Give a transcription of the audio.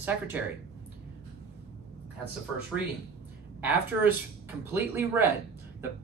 Secretary. That's the first reading. After it's completely read, the